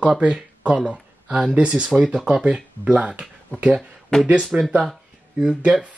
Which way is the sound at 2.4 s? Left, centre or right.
Right.